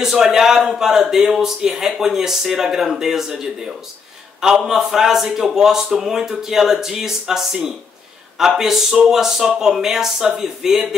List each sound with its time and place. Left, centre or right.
0.0 s speech: centre